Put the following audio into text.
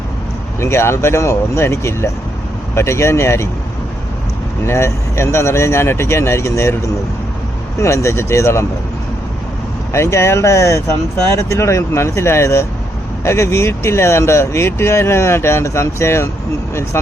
അല്ലെങ്കിൽ ആൾബലമോ ഒന്നും എനിക്കില്ല, ഒറ്റയ്ക്ക് തന്നെയായിരിക്കും. പിന്നെ എന്താണെന്ന് പറഞ്ഞാൽ ഞാൻ ഒറ്റയ്ക്ക് തന്നെ ആയിരിക്കും നേരിടുന്നത്. നിങ്ങളെന്താ വെച്ചാൽ ചെയ്തോളാൻ പറഞ്ഞു. അതെനിക്ക് അയാളുടെ സംസാരത്തിലൂടെ എനിക്ക് മനസ്സിലായത് അയാൾക്ക് വീട്ടിലേതാണ്ട് വീട്ടുകാരനായിട്ട് ഏതാണ്ട് സംശയം.